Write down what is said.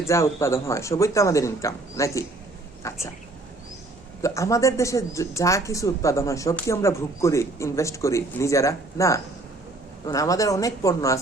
যা উৎপাদন হয় সবই তো আমাদের ইনকাম, নাকি? আচ্ছা, তো আমাদের দেশে যা কিছু উৎপাদন হয় সব কি আমরা ভোগ করি, ইনভেস্ট করি নিজেরা? না। আমাদের অনেক পণ্য আছে।